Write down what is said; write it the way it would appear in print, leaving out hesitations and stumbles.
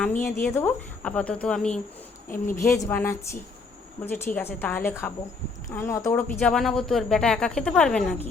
নামিয়ে দিয়ে দেবো, আপাতত আমি এমনি ভেজ বানাচ্ছি। বলছে ঠিক আছে তাহলে খাবো। আমি অত বড়ো পিৎজা বানাবো, তোর বেটা একা খেতে পারবে নাকি?